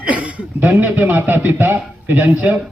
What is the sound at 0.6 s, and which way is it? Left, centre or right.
A man's voice, right.